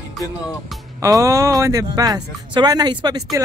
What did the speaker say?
Oh, on the bus. So right now he's probably still